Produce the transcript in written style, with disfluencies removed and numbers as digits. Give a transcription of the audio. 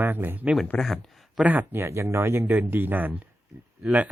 ากเลย ไม่เหมือนพฤหัสพฤหัสเนี่ยอย่างน้อยยังเดินดีนาน และ